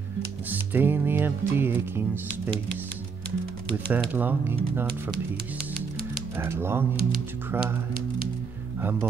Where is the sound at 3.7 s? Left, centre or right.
Centre.